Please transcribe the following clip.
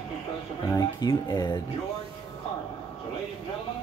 Thank you, Ed. George Carlin. So, ladies and gentlemen.